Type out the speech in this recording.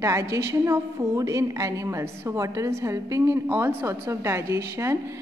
Digestion of food in animals. So water is helping in all sorts of digestion.